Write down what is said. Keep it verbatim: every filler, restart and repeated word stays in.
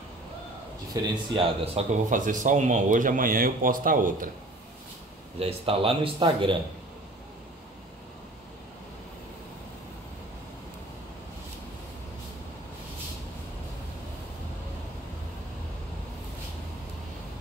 Diferenciada. Só que eu vou fazer só uma hoje, amanhã eu posto a outra. Já está lá no Instagram.